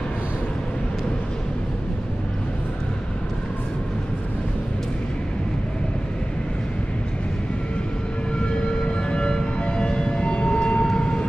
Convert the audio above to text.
(no speech)